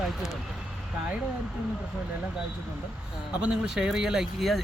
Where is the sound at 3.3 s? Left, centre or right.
Centre.